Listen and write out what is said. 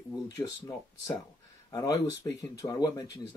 Will just not sell. And I was speaking to, I won't mention his